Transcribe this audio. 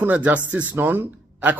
আর justice নন।